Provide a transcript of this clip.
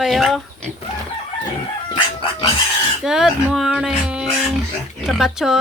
Kayo. Good morning. Sa Batchoy.